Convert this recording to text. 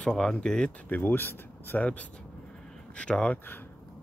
Vorangeht, bewusst, selbst, stark.